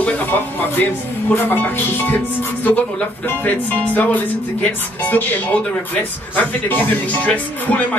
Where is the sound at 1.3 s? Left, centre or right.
Left.